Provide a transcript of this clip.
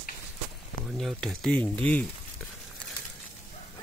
Pohonnya udah tinggi.